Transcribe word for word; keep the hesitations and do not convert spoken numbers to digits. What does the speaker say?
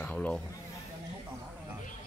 Hồ lô.